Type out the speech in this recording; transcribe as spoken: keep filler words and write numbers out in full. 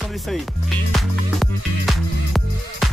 On essaye.